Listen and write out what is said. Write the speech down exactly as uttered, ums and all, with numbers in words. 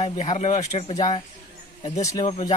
Bihar level state पर जाएं या देश लेवल पर जाएं।